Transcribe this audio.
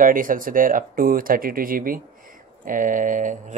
Card is also there up to 32 GB.